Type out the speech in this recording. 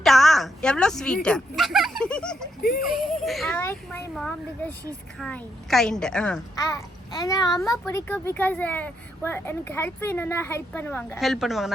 எவ்வளோ sweet. I like my mom because she's kind. Kind. ஏன்னா அம்மா பிடிக்கும் because எனக்கு ஹெல்ப் வேணும்னா ஹெல்ப் பண்ணுவாங்க. ஹெல்ப் பண்ணுவாங்க.